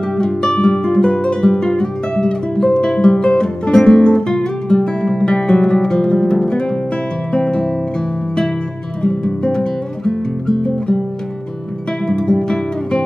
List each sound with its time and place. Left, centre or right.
0.2 s music: centre
7.3 s guitar: centre
9.0 s guitar: centre
12.1 s music: centre